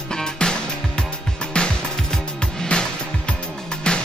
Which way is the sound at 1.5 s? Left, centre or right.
Left.